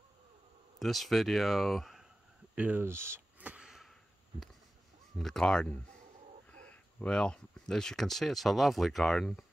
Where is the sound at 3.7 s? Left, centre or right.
Centre.